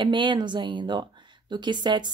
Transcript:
É menos ainda, ó, do que 7